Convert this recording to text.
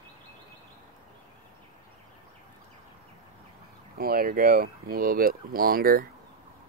I'll let her go a little bit longer.